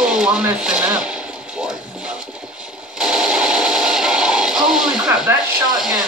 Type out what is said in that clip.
I'm messing up. Holy crap, that shotgun.